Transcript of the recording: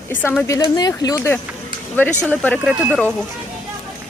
І саме біля них люди вирішили перекрити дорогу.